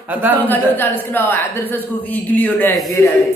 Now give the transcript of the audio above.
Haddaan Hadhow iska dhawa Cabdirasaas koofi igiliyo dhahay fiiraade.